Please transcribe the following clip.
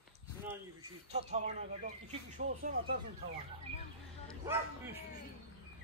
Sinan gibi şey. Ta tavana kadar iki kişi olsan atarsın tavana. Üst üste.